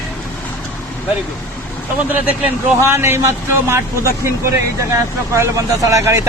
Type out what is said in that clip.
Very good. তো বন্ধুরা দেখলেন, রোহান এইমাত্র মাঠ প্রদক্ষিণ করে এই জায়গায় আসলো কয়েলবান্ধা ছাড়া গাড়ি।